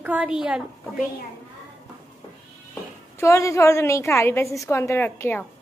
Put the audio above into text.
खा रही है आलू। अबे छोड़ दो, छोड़ दो, नहीं खा रही, बस इसको अंदर रख के आओ।